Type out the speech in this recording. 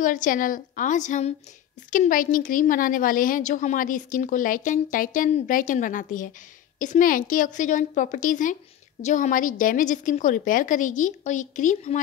Our channel. आज हम skin brightening cream बनाने वाले हैं जो हमारी स्किन को लाइटन, टाइटन, ब्राइटन बनाती है। इसमें एंटीऑक्सीडेंट प्रॉपर्टीज़ हैं जो हमारी डैमेज स्किन को रिपेयर करेगी और ये क्रीम हमारी।